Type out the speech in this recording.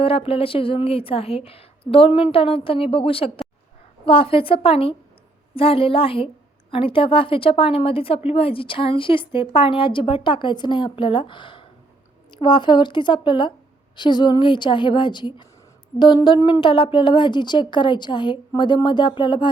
आपल्याला शिजवून घ्यायचं आहे. 2 मिनटानंतर बघू शकता वाफेचं पाणी झालेलं आहे आणि त्या वाफेच्या पाण्यामध्येच आपली भाजी छान शिजते. पाणी अजिबात टाकायचं नाही आपल्याला, वाफेवरतीच आपल्याला शिजवून घ्यायची आहे भाजी. 2-2 मिनटाला आपल्याला भाजी चेक करायची आहे. मध्ये मध्ये आपल्याला भाजी.